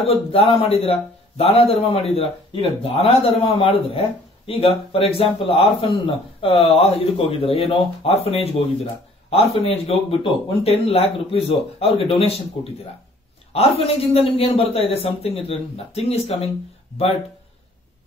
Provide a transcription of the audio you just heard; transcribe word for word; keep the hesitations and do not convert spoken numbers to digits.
ದಾನ ಮಾಡಿದಿರಾ, ದಾನ ಧರ್ಮ ಮಾಡಿದಿರಾ. ಈಗ ದಾನ ಧರ್ಮ ಮಾಡಿದ್ರೆ, ಈಗ for example orphan ಇದಕ್ಕೆ ಹೋಗಿದ್ದೀರಾ, ಏನೋ ಆರ್ಫನೇಜ್ಗೆ ಹೋಗಿದ್ದೀರಾ. ಆರ್ಫನೇಜ್ಗೆ ಹೋಗ್ಬಿಟ್ಟು ಒಂದ್ ten lac rupees ಅವ್ರಿಗೆ ಡೊನೇಷನ್ ಕೊಟ್ಟಿದ್ದೀರಾ. ಆರ್ಫನೇಜ್ ಇಂದ ನಿಮ್ಗೆ ಏನ್ ಬರ್ತಾ ಇದೆ? Something, nothing is coming, but.